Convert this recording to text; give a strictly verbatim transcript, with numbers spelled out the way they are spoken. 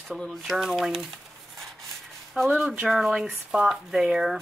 Just a little journaling, a little journaling spot there.